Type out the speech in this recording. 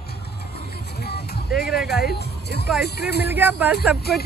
देख रहे हैं गाइस, इसको आइसक्रीम मिल गया, बस सब कुछ।